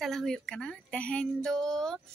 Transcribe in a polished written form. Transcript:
ᱪᱟᱞᱟᱣ ᱦᱩᱭᱩᱜ ᱠᱟᱱᱟ᱾ ᱛᱮᱦᱮᱧ ᱫᱚ᱾